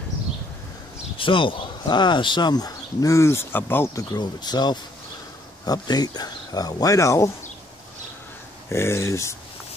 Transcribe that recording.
So, some news about the Grove itself. Update. White Owl is